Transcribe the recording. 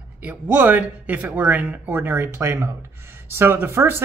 It would if it were in ordinary play mode. So the first